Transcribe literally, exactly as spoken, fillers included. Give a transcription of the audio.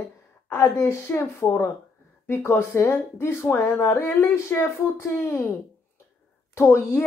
I dey shame for am because eh, this one eh, na really shameful thing to hear.